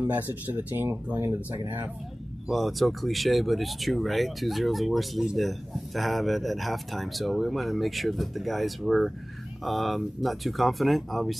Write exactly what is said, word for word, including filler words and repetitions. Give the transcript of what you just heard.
Message to the team going into the second half? Well, it's so cliche, but it's true, right? two zero is the worst lead to, to have at, at halftime. So we want to make sure that the guys were um, not too confident. Obviously.